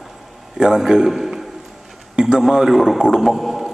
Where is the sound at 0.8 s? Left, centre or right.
Centre.